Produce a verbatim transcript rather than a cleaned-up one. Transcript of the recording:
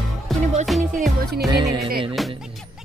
Sini bawa sini sini bawa sini nih nih nih. Nih, nih, nih, nih.